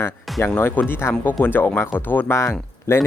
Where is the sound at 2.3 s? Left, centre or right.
Left.